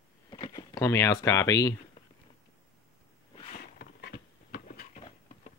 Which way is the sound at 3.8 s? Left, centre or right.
Left.